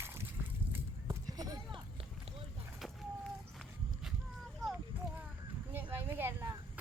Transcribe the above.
വൈമ Kerala.